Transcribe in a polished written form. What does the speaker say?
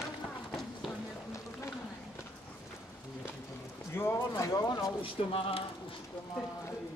Jo, no, už to má.